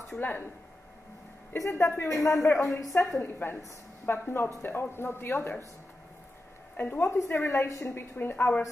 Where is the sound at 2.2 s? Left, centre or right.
Left.